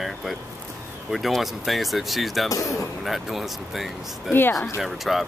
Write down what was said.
But we're doing some things that she's done before. We're not doing some things that she's never tried.